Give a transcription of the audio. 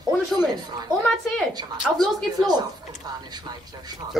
Ohne Schummeln. Oma zählt. Auf los geht's los. Saufkumpane Schmeichler Schnorr.